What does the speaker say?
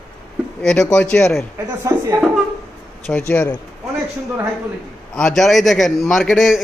এটা কয় চেয়ারের? এটা 6 চেয়ার। 6 চেয়ারের। অনেক সুন্দর, হাই কোয়ালিটি। আর যারা এই দেখেন মার্কেটে।